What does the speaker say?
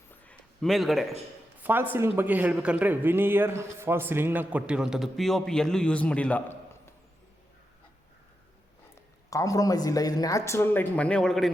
ಮೇಲ್ಗಡೆ fall ceiling ಬಗ್ಗೆ ಹೇಳಬೇಕಂದ್ರೆ ವಿನಿಯರ್ ಫಾಲ್ ಸೀಲಿಂಗ್ನ ಕೊಟ್ಟಿರುವಂಥದ್ದು. POP ಎಲ್ಲೂ ಯೂಸ್ ಮಾಡಿಲ್ಲ, ಕಾಂಪ್ರಮೈಸ್ ಇಲ್ಲ. ಇದು ನ್ಯಾಚುರಲ್ ಲೈಟ್ ಮನೆ ಒಳಗಡೆ.